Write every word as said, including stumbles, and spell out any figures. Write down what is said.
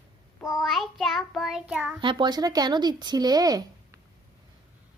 পয়সা পয়সা। হ্যাঁ, পয়সাটা কেন দিচ্ছিলে?